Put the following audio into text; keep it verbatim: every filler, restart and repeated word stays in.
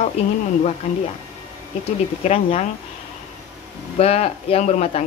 Ingin menduakan dia. Itu di pikiran yang be, yang berumah tangga.